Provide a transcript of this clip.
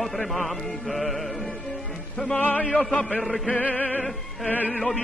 Tremante, ma io so perché e lo